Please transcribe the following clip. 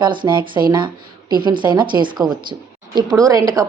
Snacks అయినా tiffins అయినా చేసుకోవచ్చు. ఇప్పుడు 2 కప్పులు.